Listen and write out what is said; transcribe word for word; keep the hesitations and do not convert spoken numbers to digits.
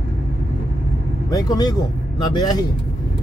Vem comigo na B R.